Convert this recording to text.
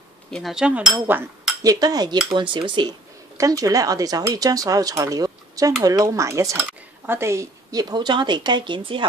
然後將佢撈勻，亦都係醃半小時。跟住呢，我哋就可以將所有材料將佢撈埋一齊。我哋醃好咗我哋雞件之後。